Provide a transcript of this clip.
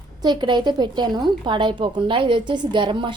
So ఇక్కడైతే పెట్టాను పాడైపోకుండా. ఇది వచ్చేసి గరం మసాలా.